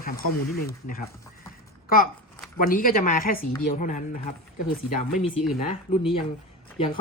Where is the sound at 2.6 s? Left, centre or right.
Left.